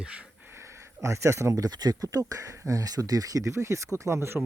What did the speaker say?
А ця сторона буде в цей куток, сюди вхід і вихід з котлами, що.